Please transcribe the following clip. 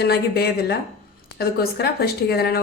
ಚೆನ್ನಾಗಿ ಬೇಯೋದಿಲ್ಲ. ಅದಕ್ಕೋಸ್ಕರ ಫಸ್ಟಿಗೆ ಅದನ್ನು ನಾವು.